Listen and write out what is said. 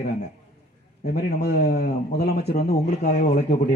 அதே மாதிரி நம்ம முதலமைச்சர் வந்து உங்களுக்காகவே உழைக்கக்கூடிய.